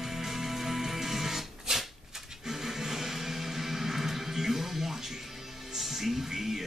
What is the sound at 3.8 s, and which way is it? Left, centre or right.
Music, centre.